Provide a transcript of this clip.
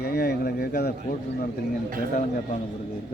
ஏன் எங்களை கேட்காத கோர்ட்டு நடத்துறீங்கன்னு கேட்டாலும் கேட்பாங்க பிறகு.